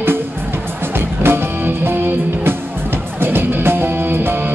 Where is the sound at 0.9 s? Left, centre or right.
Right.